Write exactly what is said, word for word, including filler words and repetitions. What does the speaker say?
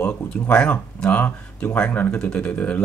của chứng khoán không? Đó, chứng khoán là nó cứ từ từ từ từ.